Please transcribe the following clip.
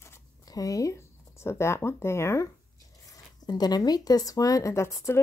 Okay, so that one there. And then I made this one, and that's the